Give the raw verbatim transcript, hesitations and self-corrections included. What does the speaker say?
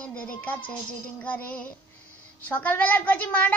মেয়েদের কাছে চিটিং করে। সকালবেলা কচি মাটা।